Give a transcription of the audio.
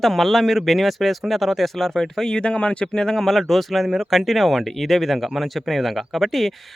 మళ్ళీ మీరు బెనివా స్ప్రే చేసుకుంటే ఆ తర్వాత SLR 55 ఈ విధంగా మనం చెప్పిన విధంగా మళ్ళీ డోసులు అనేది మీరు కంటిన్యూ అవ్వండి ఇదే విధంగా మనం చెప్పిన విధంగా. కాబట్టి.